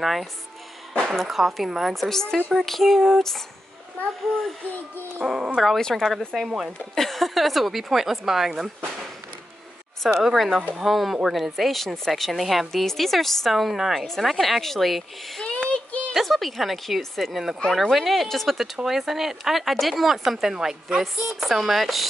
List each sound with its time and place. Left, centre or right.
0.0 s speech: centre
5.2 s a woman's voice: centre
5.8 s speech: centre
6.1 s speech: centre
10.0 s speech: centre
15.4 s child singing: left
16.1 s a woman's voice: centre
21.0 s speech: centre